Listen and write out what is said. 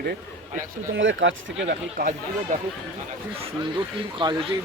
একটু তোমাদের কাছ থেকে দেখো, কাজগুলো দেখো, খুব সুন্দর কিন্তু কাজ হয়েছে।